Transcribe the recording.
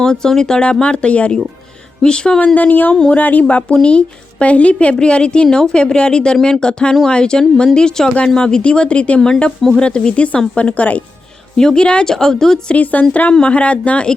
મહોત્સવની તડામાર તૈયારીઓ. વિશ્વવંદનીય મોરારી બાપુની 1 ફેબ્રુઆરીથી 9 ફેબ્રુઆરી દરમિયાન કથાનું આયોજન. મંદિર ચોગાનમાં વિધિવત રીતે મંડપ મુહૂર્ત વિધિ સંપન્ન કરાઈ. યોગીરાજ અવધૂત શ્રી સંતરામ મહારાજના.